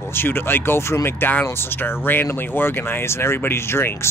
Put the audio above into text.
She would like go through McDonald's and start randomly organizing everybody's drinks.